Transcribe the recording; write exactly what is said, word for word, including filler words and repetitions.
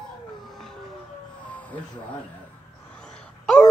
Where's Ron at?